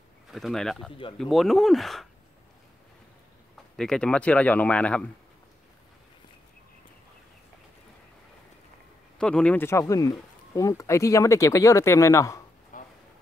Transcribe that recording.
ไปตรงไหนละอยู่บนนู้น เดี๋ยวแกจะมัดเชือกแล้วหย่อนลงมานะครับ ต้นพวกนี้มันจะชอบขึ้นไอ้ที่ยังไม่ได้เก็บก็เยอะเลยเต็มเลยเนาะ